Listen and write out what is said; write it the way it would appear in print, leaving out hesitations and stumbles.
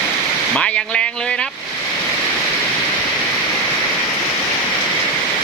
มาอย่างแรงเลยนะครับ